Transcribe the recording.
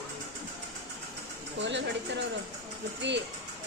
ಕೋಲಲ್ಲಿ ಹೊಡಿತಾರವರು ಪೃಥ್ವಿ.